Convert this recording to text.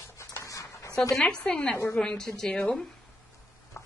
So the next thing that we're going to do